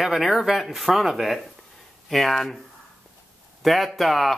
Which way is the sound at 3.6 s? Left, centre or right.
Centre.